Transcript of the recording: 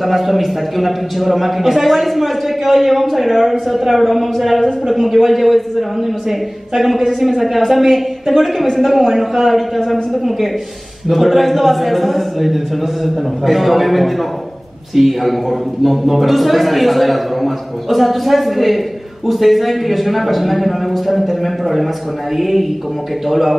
Más tu amistad que una pinche broma que O sea, igual es más que oye, vamos a grabar, o sea, otra broma, o sea, algo así, pero como que igual llego y estás grabando y no sé. O sea, como que eso sí me saca. O sea, te juro que me siento como enojada ahorita, o sea, me siento como que No, pero otra vez lo va a hacer, ¿sabes? La intención no es hacerte enojar. Es que obviamente no. Sí, a lo mejor no, pero tú sabes que yo soy de las bromas, pues. O sea, tú sabes que ustedes saben que yo soy una persona que no me gusta meterme en problemas con nadie y como que todo lo hago.